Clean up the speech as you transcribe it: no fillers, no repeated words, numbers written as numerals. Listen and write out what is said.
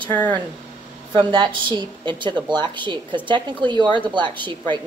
Turn from that sheep into the black sheep, because technically you are the black sheep right